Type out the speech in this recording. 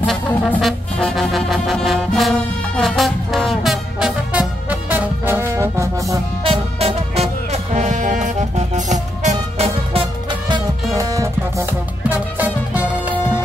(no speech)